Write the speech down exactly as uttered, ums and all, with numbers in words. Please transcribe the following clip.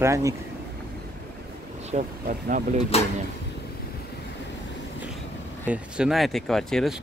Охранник. Все под наблюдением. Цена этой квартиры.